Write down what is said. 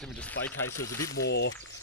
Different display case, so it's a bit more.